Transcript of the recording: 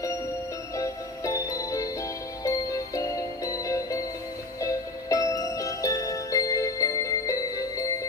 (no speech)